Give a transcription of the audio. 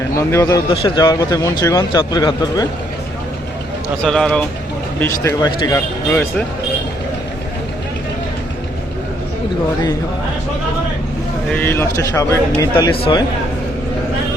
নন্দীবাজার উদ্দেশ্যে যাওয়ার পথে মুন্সিগঞ্জ, চাঁদপুর ঘাট ধরবে। তাছাড়া আরও 20 থেকে 22টি ঘাট রয়েছে। এই লঞ্চটি সাবেক মিতালি 6।